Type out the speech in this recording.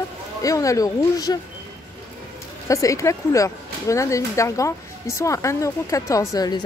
Et on a le rouge. Ça, c'est éclat couleur. Grenade et huile d'argan. Ils sont à 1,14 € les